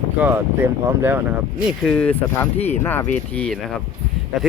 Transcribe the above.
ก็เตรียมพร้อมแล้วนะครับ นี่คือสถานที่หน้าเวทีนะครับก็ถือ